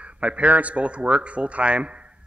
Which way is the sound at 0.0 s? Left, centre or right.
Right.